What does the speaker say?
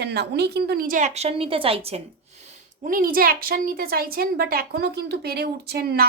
না। উনি কিন্তু নিজে অ্যাকশান নিতে চাইছেন, উনি নিজে অ্যাকশান নিতে চাইছেন, বাট এখনও কিন্তু পেরে উঠছেন না।